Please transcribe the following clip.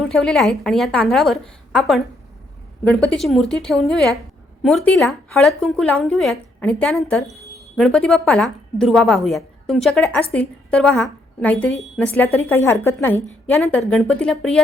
ठेवलेले आहेत आणि या तांदळावर आपण गणपतीची मूर्ती ठेवून घेऊयात. मूर्तीला हळद कुंकू लावून घेऊयात आणि त्यानंतर गणपती बाप्पाला दुर्वा वाहूयात. तुमच्याकडे असतील तर वाहा, नाहीतरी नसल्या तरी काही हरकत नाही. यानंतर गणपतीला प्रिय.